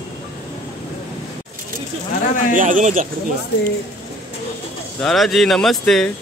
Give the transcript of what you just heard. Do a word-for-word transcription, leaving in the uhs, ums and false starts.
ये आगे मत जा। दादा जी नमस्ते।